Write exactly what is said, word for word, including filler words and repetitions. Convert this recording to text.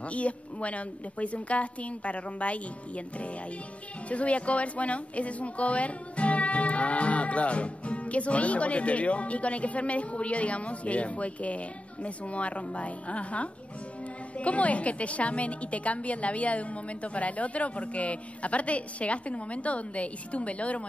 Y des- bueno, después hice un casting para Rombai y, y entré ahí. Yo subía covers, bueno, ese es un cover. Ah, claro. Que subí con el que, y con el que Fer me descubrió, digamos, y Bien. Ahí fue que me sumó a Rombai. Ajá. ¿Cómo es que te llamen y te cambien la vida de un momento para el otro? Porque aparte llegaste en un momento donde hiciste un velódromo.